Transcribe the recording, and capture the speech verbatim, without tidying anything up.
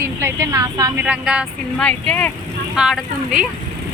దీంట్లో అయితే నా సామి రంగా సినిమా అయితే ఆడుతుంది.